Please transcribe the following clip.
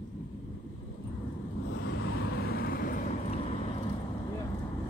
Yeah.